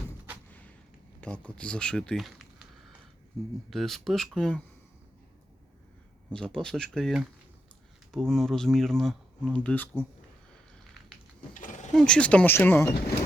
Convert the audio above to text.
Так от зашитий ДСПшкою. Запасочка є повнорозмірна на диску. Ну, чиста машина.